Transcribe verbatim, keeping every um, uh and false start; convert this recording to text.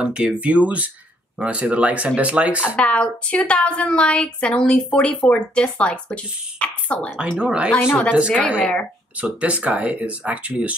K views. You wanna say the likes and dislikes? About two thousand likes and only forty-four dislikes, which is excellent. I know, right? So I know, that's very this guy, rare. So this guy is actually a